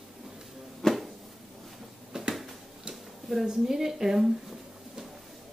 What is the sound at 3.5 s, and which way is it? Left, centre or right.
Speech, centre.